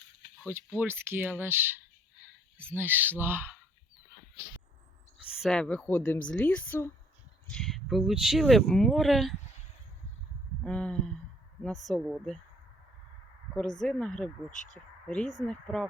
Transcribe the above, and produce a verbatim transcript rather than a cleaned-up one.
Хоч польський, але ж знайшла. Все, виходимо з лісу. Получили море е, насолоди. Корзина грибочків різних, правда.